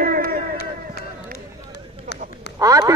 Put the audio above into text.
Atif.